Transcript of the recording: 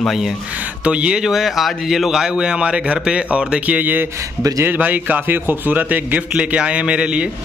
भाई हैं। तो ये जो है आज ये लोग आए हुए हैं हमारे घर पे और देखिए ये ब्रजेश भाई काफ़ी खूबसूरत एक गिफ्ट लेके आए हैं मेरे लिए।